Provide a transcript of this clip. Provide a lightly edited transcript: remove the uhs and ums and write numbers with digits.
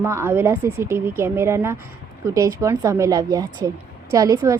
આવેલા સીસીટીવી કેમેરાના ફૂટેજ પણ સામે લાવ્યા છે. 40 વર્ષ.